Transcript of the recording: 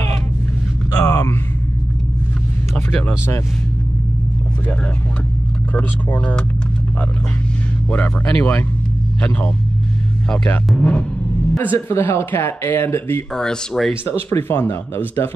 I forget what I was saying. I forget now. Curtis Corner. I don't know. Whatever. Anyway, heading home. Hellcat. That is it for the Hellcat and the Urus race. That was pretty fun, though. That was definitely